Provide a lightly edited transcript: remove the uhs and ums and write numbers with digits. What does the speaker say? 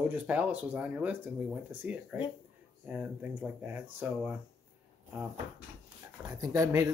Doge's Palace was on your list, and we went to see it, right? Yep. And things like that. So I think that made it.